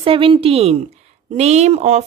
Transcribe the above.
17. Name of